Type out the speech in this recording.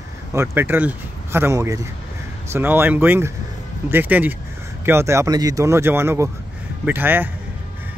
और पेट्रोल ख़त्म हो गया जी। So now I am going, देखते हैं जी क्या होता है। आपने जी दोनों जवानों को बिठाया है।